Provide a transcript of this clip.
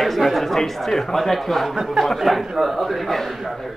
Expensive taste too. My deck kills with one strike.